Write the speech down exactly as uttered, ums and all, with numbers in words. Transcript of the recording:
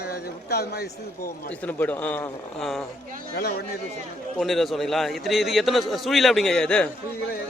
அது விட்டா அது மாதிரி இஷ்டத்துக்கு போகும். இத்தனை போயிடும். ஆ ஆ. விலை ஒன்று இருபது சொன்னேன். ஒன்று இருபது சொன்னீங்களா? எத்தனை இது எத்தனை சுழியில் எப்படிங்க ஐயா இது? சுழிகளை.